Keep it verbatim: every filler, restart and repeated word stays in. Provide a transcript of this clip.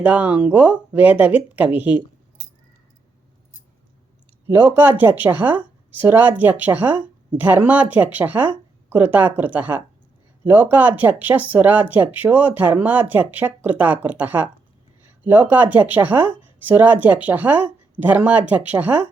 వేదాంగో వేదవిత్ కవిః. లోకాధ్యక్షః సురాధ్యక్షః ధర్మాధ్యక్షః కృతాకృతః. లోకాధ్యక్ష సురాధ్యక్షో ధర్మాధ్యక్ష కృతాకృతః. లోకాధ్యక్షః సురాధ్యక్షః ధర్మాధ్యక్షః.